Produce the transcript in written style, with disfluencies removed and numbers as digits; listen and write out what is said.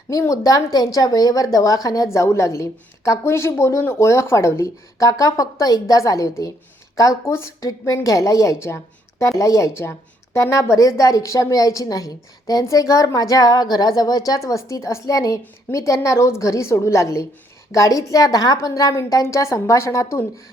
मी मुद्दाम त्यांच्या वेळेवर दवाखान्यात जाऊ लागले. काकूंशी बोलून ओळख वाढवली. काका फक्त एकदाच आले होते. काकूच ट्रीटमेंट घ्यायला यायच्या. त्यांना बरेचदा रिक्षा मिळायची नाही. त्यांचे घर माझ्या घराजवळच्याच वस्तीत असल्याने मी त्यांना रोज घरी सोडू लागले. गाडीतल्या 10-15 मिनिटांच्या संभाषणातून.